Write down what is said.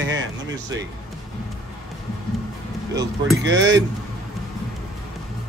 Hand, let me see. Feels pretty good.